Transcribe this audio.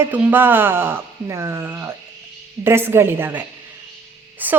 ತುಂಬ ಡ್ರೆಸ್ಗಳಿದ್ದಾವೆ. ಸೊ.